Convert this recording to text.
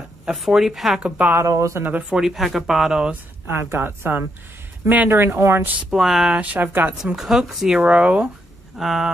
A 40 pack of bottles, another 40 pack of bottles. I've got some Mandarin Orange Splash. I've got some Coke Zero.